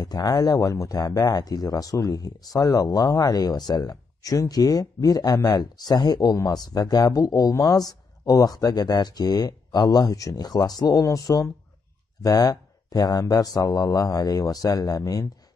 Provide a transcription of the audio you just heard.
Teala vəl mutabaati li rasulihi sallallahu aleyhi və səlləm. Çünki bir əməl səhih olmaz və qəbul olmaz o vaxta qədər ki, Allah üçün ixlaslı olunsun və Peyğəmbər sallallahu aleyhi və səlləmin